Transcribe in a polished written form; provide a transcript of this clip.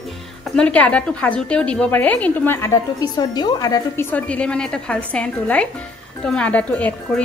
আপোনালোকে আদাটো ভাজোতেও দিব পাৰে, কিন্তু মই আদাটো পিছত দিওঁ। আদাটো পিছত দিলে মানে এটা ভাল চেণ্ট ওলায়। তো মই আদাটো এড কৰি।